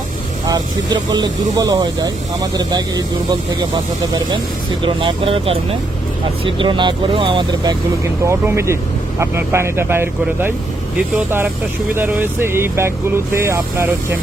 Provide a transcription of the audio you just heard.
আর ছিদ্র করলে দুর্বল হয়ে যায়। আমাদের ব্যাগ এই দুর্বল থেকে বাঁচাতে পারবেন ছিদ্র না করার কারণে। আর ছিদ্র না করেও আমাদের ব্যাগগুলো কিন্তু অটোমেটিক আপনার পানিটা বাইর করে দেয়। দ্বিতীয়ত আর একটা সুবিধা রয়েছে, এই ব্যাগগুলোতে আপনার হচ্ছে।